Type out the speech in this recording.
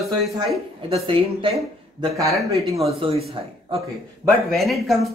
Also is high, at the same time the current rating also is high. Okay, but when it comes